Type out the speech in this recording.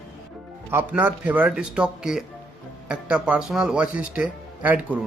আপনার ফেভারিট স্টককে একটা পার্সোনাল ওয়াচ লিস্টে অ্যাড করুন।